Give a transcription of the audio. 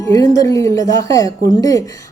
எழுந்தருளியுள்ளதாக கொண்டு.